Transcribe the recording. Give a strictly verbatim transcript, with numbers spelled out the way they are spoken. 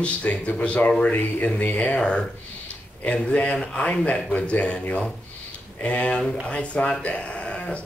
Instinct that was already in the air. And then I met with Daniel, and I thought, ah,